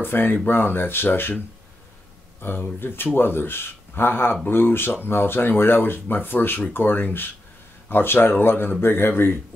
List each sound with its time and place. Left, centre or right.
0.0 s speech: left
2.8 s speech: left